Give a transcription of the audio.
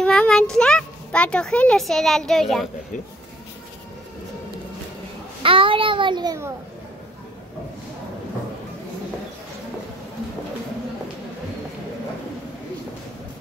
Mamantla, Patojelos Heraldoya. Ahora volvemos.